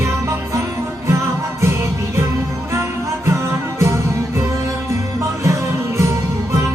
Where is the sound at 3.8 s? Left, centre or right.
Right.